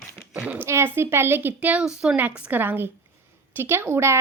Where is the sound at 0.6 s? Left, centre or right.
Right.